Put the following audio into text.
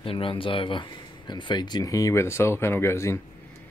Then runs over and feeds in here where the solar panel goes in.